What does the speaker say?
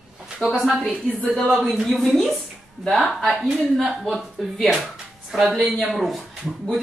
Только смотри, из-за головы не вниз, да, а именно вот вверх, с продлением рук. Будет.